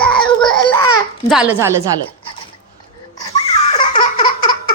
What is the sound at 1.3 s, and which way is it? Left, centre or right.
Speech, centre.